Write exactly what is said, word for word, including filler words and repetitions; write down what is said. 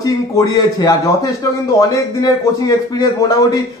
Coaching করিয়েছে, আর যথেষ্ট কিন্তু অনেক দিনের কোচিং এক্সপিরিয়েন্স, মোটামুটি।